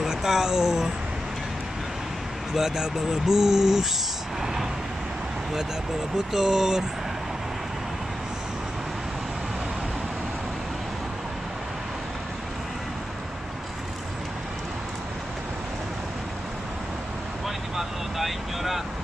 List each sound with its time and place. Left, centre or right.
0.0 s a sound: centre
2.5 s speech: centre
6.1 s speech: centre
17.7 s vehicle: centre